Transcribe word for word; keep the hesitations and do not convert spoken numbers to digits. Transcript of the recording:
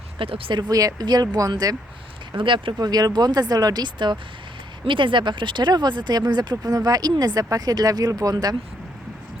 Obserwuję wielbłądy. W ogóle a propos wielbłąda Zoologist, to mnie ten zapach rozczarował, za to ja bym zaproponowała inne zapachy dla wielbłąda.